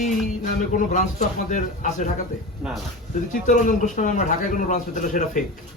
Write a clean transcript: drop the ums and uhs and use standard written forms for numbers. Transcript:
নামে কোনো ব্রাঞ্চ তো আপনাদের আছে ঢাকাতে? না না। যদি চিত্তরঞ্জন ঘোষ নামে আমরা ঢাকায় কোনো ব্রাঞ্চ পেতে তাহলে সেটা ফেক।